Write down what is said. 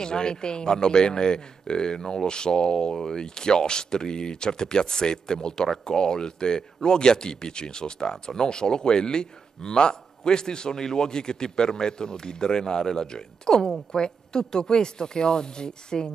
Sì, non i tempi, vanno bene, non lo so, i chiostri, certe piazzette molto raccolte, luoghi atipici in sostanza, non solo quelli, ma questi sono i luoghi che ti permettono di drenare la gente. Comunque, tutto questo che oggi sembra